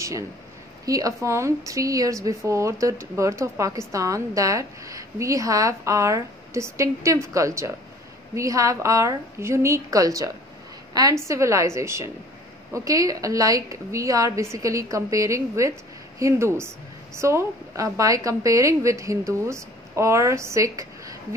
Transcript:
He affirmed 3 years before the birth of Pakistan that we have our distinctive culture, we have our unique culture and civilization. Okay, like we are basically comparing with Hindus. So by comparing with Hindus or Sikh,